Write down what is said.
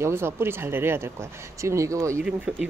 여기서 뿌리 잘 내려야 될 거야. 지금 이거 이름표.